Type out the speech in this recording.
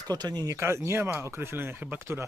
Zaskoczenie, nie ma określenia chyba, która.